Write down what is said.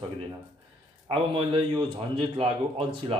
सक्दिनँ। अब मैले यो झन्झट लाग्यो, अल्छी लाग्यो।